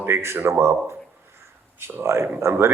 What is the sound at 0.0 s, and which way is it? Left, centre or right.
Speech, right.